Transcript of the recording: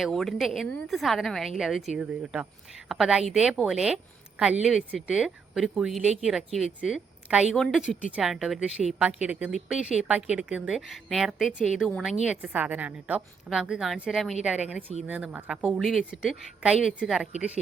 ഓടിന്റെ എന്ത് സാധനം വേണമെങ്കിലും അവർ ചെയ്തു തരും കേട്ടോ. അപ്പോൾ അതാ ഇതേപോലെ കല്ല് വെച്ചിട്ട് ഒരു കുഴിയിലേക്ക് ഇറക്കി വെച്ച് കൈകൊണ്ട് ചുറ്റിച്ചാണ് കേട്ടോ അവരിത് ഷേപ്പാക്കി എടുക്കുന്നത്. ഇപ്പോൾ ഈ ഷേപ്പാക്കി എടുക്കുന്നത് നേരത്തെ ചെയ്ത് ഉണങ്ങി വെച്ച സാധനമാണ് കേട്ടോ. അപ്പോൾ നമുക്ക് കാണിച്ചു തരാൻ വേണ്ടിയിട്ട് അവരെങ്ങനെ ചെയ്യുന്നതെന്ന് മാത്രം. അപ്പോൾ ഉളി വെച്ചിട്ട് കൈ വെച്ച് കറക്കിയിട്ട്.